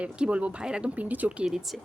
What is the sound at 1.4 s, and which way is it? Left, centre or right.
Speech, centre.